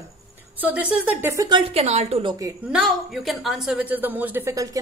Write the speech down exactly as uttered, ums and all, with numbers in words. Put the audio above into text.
So this is the difficult canal to locate. Now you can answer which is the most difficult canal.